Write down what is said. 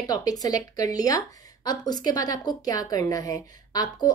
Topic select कर लिया। अब उसके बाद आपको क्या करना है, आपको